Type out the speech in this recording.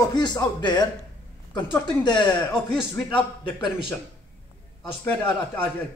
Office out there, constructing the office without the permission. As per the